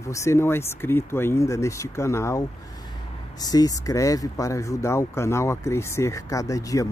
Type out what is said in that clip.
Você não é inscrito ainda neste canal, se inscreve para ajudar o canal a crescer cada dia.